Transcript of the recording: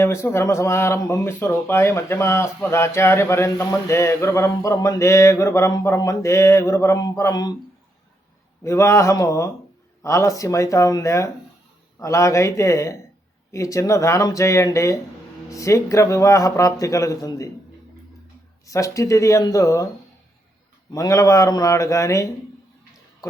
విశ్వకర్మ సమారంభం విశ్వరూపాయ మధ్యమాస్మదాచార్య పర్యంతం వందే గురుపరంపరం వందే గురుపరంపరం వందే గురుపరంపరం. వివాహము ఆలస్యమైతా ఉందా? అలాగైతే ఈ చిన్న దానం చేయండి, శీఘ్ర వివాహ ప్రాప్తి కలుగుతుంది. షష్ఠి తిథి యందు మంగళవారం నాడు కానీ.